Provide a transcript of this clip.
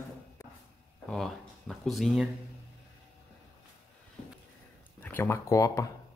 Ó, na cozinha. Aqui é uma copa.